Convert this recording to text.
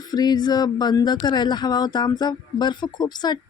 Fridge बंद करायला हवा होता. आमचा बर्फ खूप.